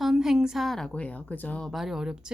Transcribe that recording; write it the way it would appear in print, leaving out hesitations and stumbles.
선행사라고 해요. 그죠? 말이 어렵지?